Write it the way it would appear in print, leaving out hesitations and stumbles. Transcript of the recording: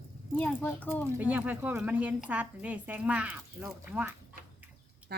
เยี่ยงเพื่อโค้ง ไปเยี่ยงไฟโคมแล้วมันเห็นสัตว์เด้แสงมาบโลดว่า